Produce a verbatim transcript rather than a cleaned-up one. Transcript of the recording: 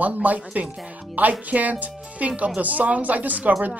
One might think. I can't think of the songs I discovered.